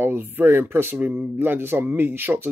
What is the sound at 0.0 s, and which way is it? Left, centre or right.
Speech, right.